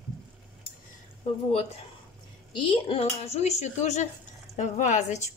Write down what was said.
Вот. И наложу еще тоже вазочку.